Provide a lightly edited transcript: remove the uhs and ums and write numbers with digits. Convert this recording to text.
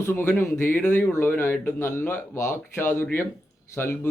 സുമുഖനും ധീരതയുള്ളവനായിട്ട് നല്ല വാക്ചാതുര്യം,